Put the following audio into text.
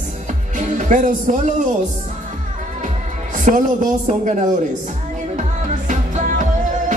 Pero solo dos son ganadores.